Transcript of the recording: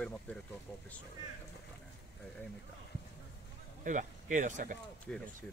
Ilmapiiri tuolla kopissa oli, että ei mitään. Hyvä, kiitos Jake. Kiitos.